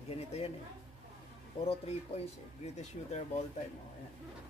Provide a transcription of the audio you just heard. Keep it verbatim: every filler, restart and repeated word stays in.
Ganito yan eh. Puro three points eh. Greatest shooter of all time. Oh, ayan.